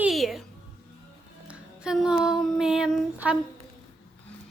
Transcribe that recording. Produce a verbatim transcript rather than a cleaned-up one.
Snowman ทำ